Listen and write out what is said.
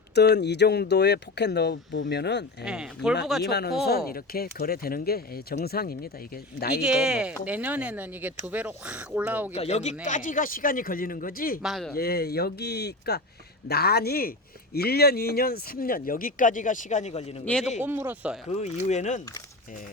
이 정도의 포켓 넣어보면은 예, 볼보가 좋고. 2만 원 선 이렇게 거래되는 게 정상입니다. 이게 나이도 이게 먹고. 내년에는 이게 두 배로 확 올라오기 그러니까 때문에 여기까지가 시간이 걸리는 거지. 맞아요. 예, 여기가 난이 1년, 2년, 3년 여기까지가 시간이 걸리는 거지. 얘도 꽃 물었어요. 그 이후에는 예,